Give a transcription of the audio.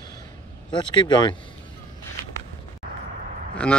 Let's keep going. And